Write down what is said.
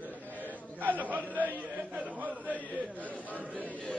الحرية الحرية.